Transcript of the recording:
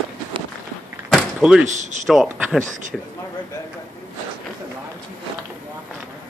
Police, stop. I'm just kidding. Is my red bag back there? There's a lot of people out here walking around.